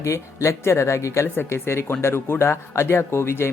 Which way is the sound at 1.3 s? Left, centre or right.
Left.